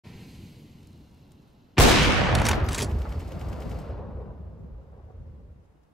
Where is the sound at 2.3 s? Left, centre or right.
Centre.